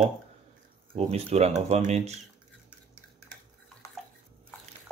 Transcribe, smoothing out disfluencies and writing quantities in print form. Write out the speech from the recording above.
Vou misturar novamente.